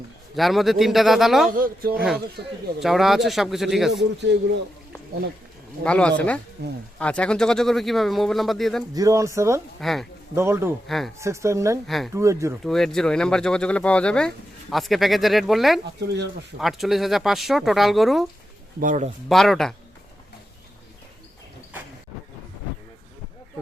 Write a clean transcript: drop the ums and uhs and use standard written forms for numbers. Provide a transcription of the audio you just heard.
যার মধ্যে তিনটা দাঁতালো, আছে, চওড়া আছে, সব কিছু আছে। চওড়া আছে, সবকিছু ঠিক আছে। গরু চেয়ে এগুলো অনেক ভালো আছে না? হুম। আচ্ছা, এখন যোগাযোগ করবে কিভাবে? মোবাইল নাম্বার দিয়ে দেন। 017 22 659 280। 280, এই নাম্বার যোগাযোগ করলে পাওয়া যাবে। আজকে প্যাকেজের রেট বললেন? 48,500। 48,500, টোটাল গরু 12টা। 12টা।